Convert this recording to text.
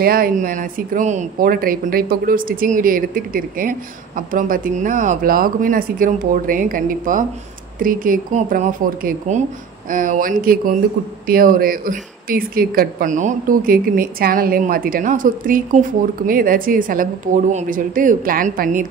இல்லையா, இனிமேல் நான் சீக்கிரம் போட ட்ரை பண்ணுறேன். இப்போ கூட ஒரு ஸ்டிச்சிங் வீடியோ எடுத்துக்கிட்டு இருக்கேன். அப்புறம் பார்த்திங்கன்னா வ்ளாகுமே நான் சீக்கிரம் போடுறேன் கண்டிப்பாக. 3 கேக்கும் அப்புறமா 4 கேக்கும். 1 கேக்கு வந்து குட்டியாக ஒரு piece cake cut பண்ணோம். 2 கேக்கு சேனல் நேம் மாற்றிட்டேன்னா, ஸோ 3க்கும் 4க்குமே ஏதாச்சும் செலவு போடுவோம் அப்படின்னு சொல்லிட்டு பிளான் பண்ணியிருக்கேன்.